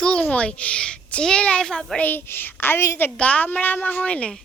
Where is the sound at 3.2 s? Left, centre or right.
Left.